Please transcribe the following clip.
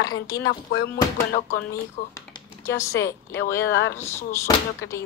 Argentina fue muy bueno conmigo. Ya sé, le voy a dar su sueño querido.